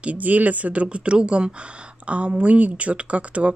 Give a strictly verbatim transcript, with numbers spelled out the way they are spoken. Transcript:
Делятся друг с другом, а мы что-то как-то.